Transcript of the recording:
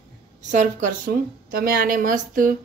સર્વ કરશું. તમે આને મસ્ત.